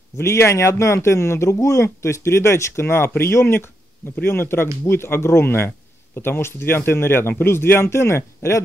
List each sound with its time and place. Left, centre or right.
0.2 s speech: left